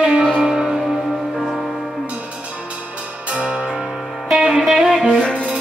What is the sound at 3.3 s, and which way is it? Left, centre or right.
Music, right.